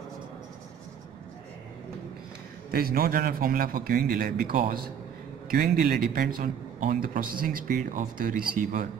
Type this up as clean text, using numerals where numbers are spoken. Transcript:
There is no general formula for queuing delay because queuing delay depends on the processing speed of the receiver.